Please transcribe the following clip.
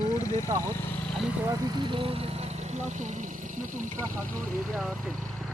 Road देत आहोत आणि 16 फुटी रोडला सोडून इथनं तुमचा हा जो एरिया असेल.